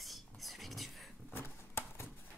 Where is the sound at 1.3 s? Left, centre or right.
Left.